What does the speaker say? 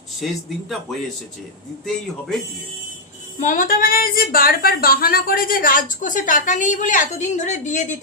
শেষ দিনটা হয়ে এসেছে, দিতেই হবে ডিএ। মমতা ব্যানার্জি বারবার বাহানা করে যে রাজকোষে টাকা নেই বলে এতদিন ধরে ডিএ দিতে।